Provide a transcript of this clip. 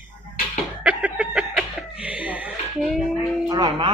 อร่อยมาก